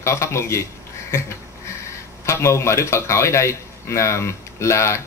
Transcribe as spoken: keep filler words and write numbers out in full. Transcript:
Có pháp môn gì? Pháp môn mà Đức Phật hỏi đây là, là.